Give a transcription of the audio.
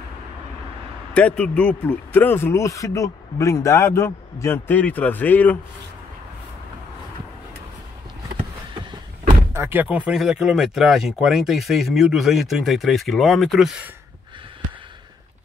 Teto duplo translúcido, blindado, dianteiro e traseiro. Aqui a conferência da quilometragem, 46.233 quilômetros.